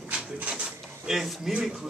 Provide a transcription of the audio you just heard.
Et mimicus.